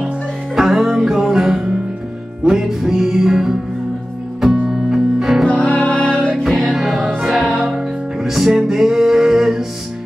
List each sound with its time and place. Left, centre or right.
0.6 s music: centre
4.6 s music: centre
5.5 s music: left
6.3 s music: centre; by 7.7 s right
7.7 s music: centre